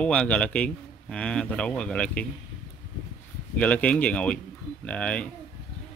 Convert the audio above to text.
Qua gờ kiến. Tôi đấu qua gờ kiến. Gờ kiến về nguội. Đấy.